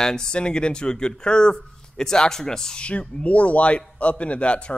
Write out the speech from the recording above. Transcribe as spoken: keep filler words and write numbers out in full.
And sending it into a good curve, it's actually gonna shoot more light up into that turn.